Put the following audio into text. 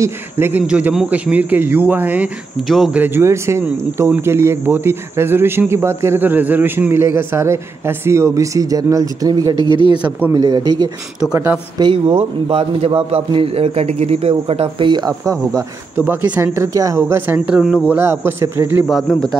लेकिन जो जम्मू कश्मीर के युवा हैं, जो ग्रेजुएट्स हैं, तो उनके लिए एक बहुत ही रिजर्वेशन की बात करें तो रिजर्वेशन मिलेगा सारे SC OBC general जितने भी कैटेगरी है सबको मिलेगा, ठीक है। तो कट ऑफ पे ही वो बाद में जब आप अपनी कैटेगरी पे वो कट ऑफ पे ही आपका होगा। तो बाकी सेंटर क्या होगा, सेंटर उन्होंने बोला आपको सेपरेटली बाद में बताया।